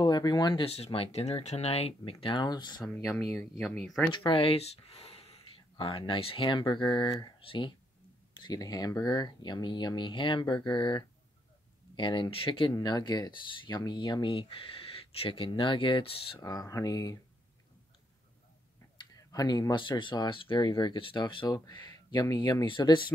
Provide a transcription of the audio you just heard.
Hello everyone, this is my dinner tonight. McDonald's, some yummy, yummy french fries, a nice hamburger. See? See the hamburger? Yummy, yummy hamburger. And then chicken nuggets. Yummy, yummy chicken nuggets. Honey mustard sauce. Very, very good stuff. So yummy, yummy. So this is